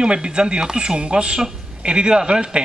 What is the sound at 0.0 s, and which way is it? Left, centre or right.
Speech, right.